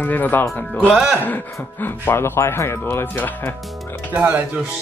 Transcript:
空间都大了很多，滚！玩的花样也多了起来。接下来就